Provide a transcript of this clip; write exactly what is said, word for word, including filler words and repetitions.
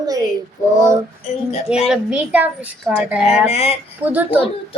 இப்போ எங்கள் பீட்டா ஃபிஷ்க்கான புது தொட்டி.